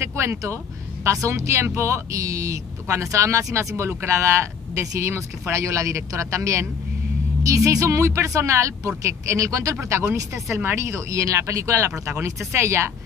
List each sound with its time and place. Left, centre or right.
0.0 s speech: right